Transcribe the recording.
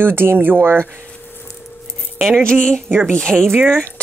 Deem your energy, your behavior.